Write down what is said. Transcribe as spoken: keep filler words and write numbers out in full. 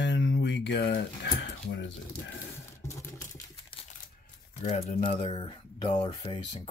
And we got, what is it? Grabbed another dollar face and